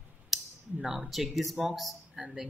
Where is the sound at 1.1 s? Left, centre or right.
Centre.